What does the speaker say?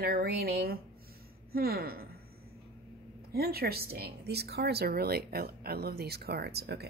Intervening. Interesting. These cards are really, I love these cards. Okay.